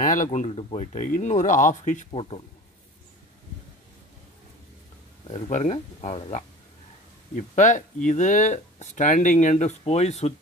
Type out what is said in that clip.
மேலே கொண்டுக்கிட்டு போயிட்டு இன்னொரு ஆஃப் ஹிச் போட்டோம். இருக்கு பாருங்க, அவ்வளோதான். இப்போ இது ஸ்டாண்டிங் எண்டு போய் சுற்றி.